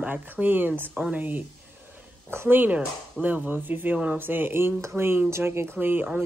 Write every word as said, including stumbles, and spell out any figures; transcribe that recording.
I cleanse on a cleaner level, if you feel what I'm saying. Eating clean, drinking clean, only.